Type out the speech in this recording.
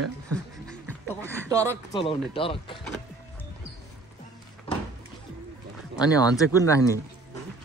Truck चलाउने truck. अनि हन चाहिँ कुन राख्ने?